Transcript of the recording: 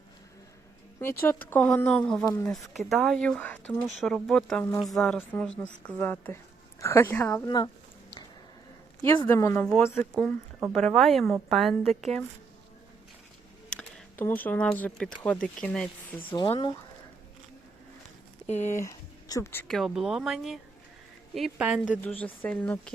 Нічого такого нового вам не скидаю, тому що робота в нас зараз, можна сказати, халявна. Їздимо на возику, обриваємо пендики, тому що у нас вже підходить кінець сезону. І чубчики обломані, і пенди дуже сильно.